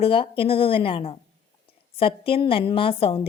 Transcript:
എന്നത് തന്നെയാണ്. സത്യം, നന്മ, സൗന്ദര്യം.